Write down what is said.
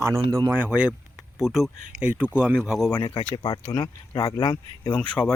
আনন্দময় হয়ে উঠুক, এইটুকু আমি ভগবানের কাছে প্রার্থনা রাখলাম। এবং সবাই।